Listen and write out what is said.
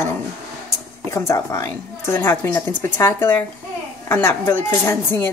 And it comes out fine. It doesn't have to be nothing spectacular. I'm not really presenting it.